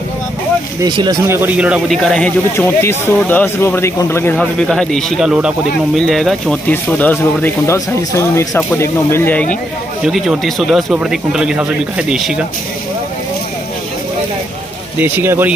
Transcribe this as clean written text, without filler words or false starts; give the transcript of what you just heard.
देशी लहसुन के एक और ये लोट आपको दिखा रहे हैं जो कि 3410 रुपये प्रति क्विंटल के हिसाब से बिका है। देशी का लोट आपको देखने को मिल जाएगा 3410 रुपये प्रति क्विंटल। साइज इसमें भी मिक्स आपको देखने को मिल जाएगी जो कि 3410 रुपये प्रति क्विंटल के हिसाब से बिका है देशी का। देशी का एक और।